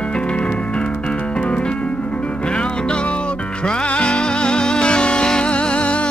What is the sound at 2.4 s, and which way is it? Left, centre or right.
Music, left.